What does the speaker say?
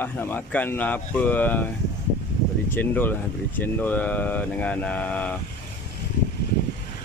Nak makan apa? Beli cendol dengan.